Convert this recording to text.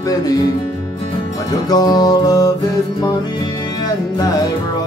Penny. I took all of his money and I brought.